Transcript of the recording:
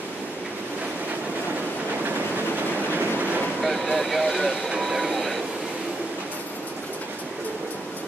Roger that, yard 31.